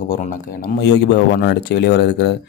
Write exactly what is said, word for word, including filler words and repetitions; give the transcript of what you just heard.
போகிறோம்னாக்க நம்ம யோகி பாபு நடித்து வெளியே வர இருக்கிற.